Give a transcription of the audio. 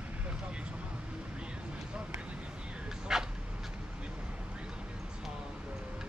On the.